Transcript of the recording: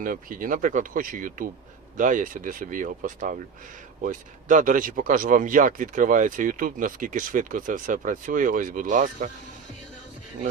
Необхідні. Наприклад, хочу YouTube, да, я сюди собі його поставлю. Ось. Да, до речі, покажу вам, як відкривається YouTube, наскільки швидко це все працює. Ось, будь ласка. Ну,